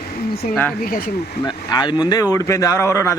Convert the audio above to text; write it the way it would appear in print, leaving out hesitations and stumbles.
అది ముందే ఊడిపోయింది. ఎవరెవరో నా.